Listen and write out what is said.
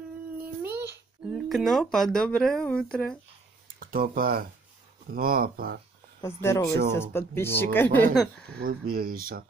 Кнопа, доброе утро. Кнопа, Кнопа. Поздоровайся с подписчиками. Улыбайся.